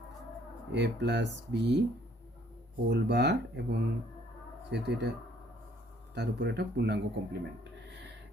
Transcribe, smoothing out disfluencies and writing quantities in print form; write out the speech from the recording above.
A plus B whole bar এবং যেহেতু এটা তার উপর এটা পূর্ণাঙ্গ কমপ্লিমেন্ট।